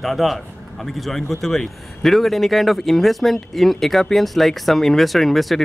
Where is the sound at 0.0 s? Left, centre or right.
Centre.